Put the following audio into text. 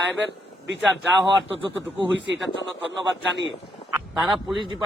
সাহেবের বিচার যা হওয়ার তো যতটুকু হয়েছে এটার জন্য ধন্যবাদ জানিয়ে তারা পুলিশ।